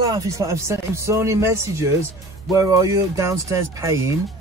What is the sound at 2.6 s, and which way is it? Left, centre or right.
Speech, centre.